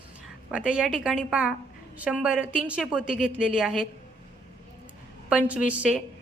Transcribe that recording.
आता या ठिकाणी पहा, 100 300 पोती घेतलेली आहेत, 2500.